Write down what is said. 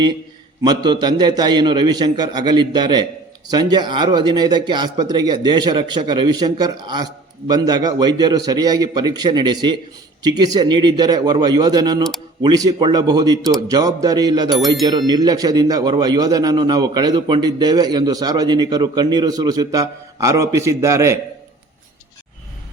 ಮತ್ತು ತಂದೆ ತಾಯಿಯನ್ನು ರವಿಶಂಕರ್ ಅಗಲಿದ್ದಾರೆ. ಸಂಜೆ 6:15ಕ್ಕೆ ಆಸ್ಪತ್ರೆಗೆ ದೇಶ ರಕ್ಷಕ ರವಿಶಂಕರ್ ಬಂದಾಗ ವೈದ್ಯರು ಸರಿಯಾಗಿ ಪರೀಕ್ಷೆ ನಡೆಸಿ ಚಿಕಿತ್ಸೆ ನೀಡಿದ್ದರೆ ಓರ್ವ ಯೋಧನನ್ನು ಉಳಿಸಿಕೊಳ್ಳಬಹುದಿತ್ತು. ಜವಾಬ್ದಾರಿ ಇಲ್ಲದ ವೈದ್ಯರು ನಿರ್ಲಕ್ಷ್ಯದಿಂದ ಓರ್ವ ಯೋಧನನ್ನು ನಾವು ಕಳೆದುಕೊಂಡಿದ್ದೇವೆ ಎಂದು ಸಾರ್ವಜನಿಕರು ಕಣ್ಣೀರು ಸುರಿಸುತ್ತಾ ಆರೋಪಿಸಿದ್ದಾರೆ.